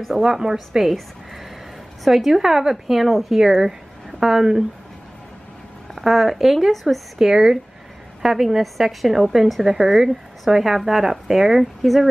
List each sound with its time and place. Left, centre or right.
0.2 s speech: centre
2.0 s speech: centre
5.9 s speech: centre
7.2 s speech: centre